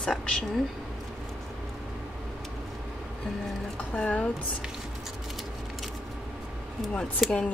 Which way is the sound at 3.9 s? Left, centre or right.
Centre.